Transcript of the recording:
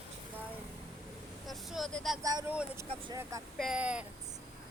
Чекаємо. Та що ти та загрузочка вже капець.